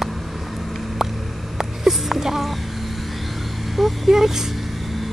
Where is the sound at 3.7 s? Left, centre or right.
Centre.